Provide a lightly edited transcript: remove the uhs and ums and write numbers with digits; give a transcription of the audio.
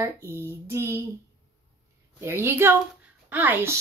There you go. I